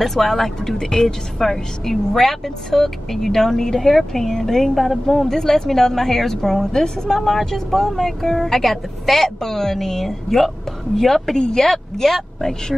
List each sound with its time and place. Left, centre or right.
0.0 s a woman's voice: centre
1.0 s a woman's voice: centre
7.2 s a woman's voice: centre
11.3 s speech: left
11.6 s a woman's voice: centre